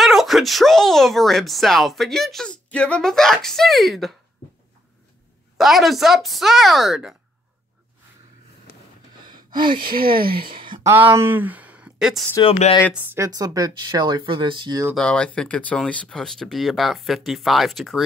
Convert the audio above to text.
Little control over himself, and you just give him a vaccine. That is absurd. Okay. It's still May. It's a bit chilly for this year, though. I think it's only supposed to be about 55 degrees.